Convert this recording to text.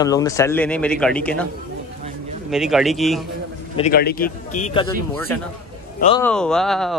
हम लोग ने सेल लेने मेरी गाड़ी के ना, मेरी गाड़ी की की का जो रिमोट है ना, ओह वाह।